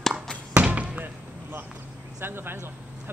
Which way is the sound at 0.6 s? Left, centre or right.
Centre.